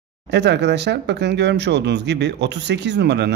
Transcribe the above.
Evet arkadaşlar, bakın görmüş olduğunuz gibi 38 numaranın